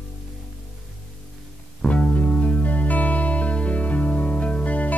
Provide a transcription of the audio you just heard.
(no speech)